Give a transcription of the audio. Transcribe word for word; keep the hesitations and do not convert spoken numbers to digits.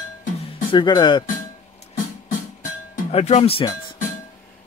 So we've got a, a drum synth.